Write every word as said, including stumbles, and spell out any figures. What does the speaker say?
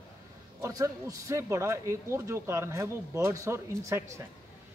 और सर उससे बड़ा एक और जो कारण है वो बर्ड्स और इंसेक्ट्स हैं।